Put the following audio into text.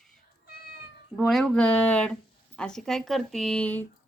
डोळे उघड, अशी काय करती?